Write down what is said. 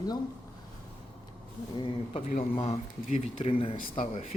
Pawilon ma dwie witryny stałe.